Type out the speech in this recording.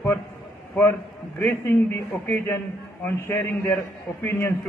For gracing the occasion on sharing their opinions.